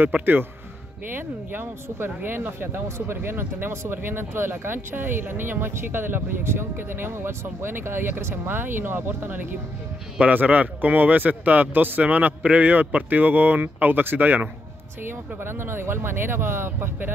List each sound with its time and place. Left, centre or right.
0.0 s a man's voice: right